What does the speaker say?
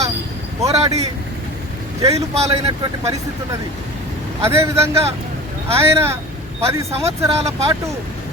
పోరాడి జైలు పాలైనటువంటి పరిస్థితి ఉన్నది. అదేవిధంగా ఆయన 10 సంవత్సరాల పాటు